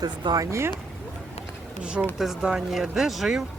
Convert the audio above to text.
Здання, жовте здання, де жив.